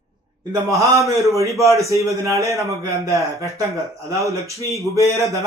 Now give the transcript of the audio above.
இந்த மகாமேரு வழிபாடு செய்வதனாலே நமக்கு அந்த கஷ்டங்கள், அதாவது லக்ஷ்மி குபேர தன